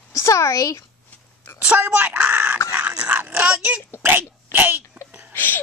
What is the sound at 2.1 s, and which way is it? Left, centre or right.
Speech, right.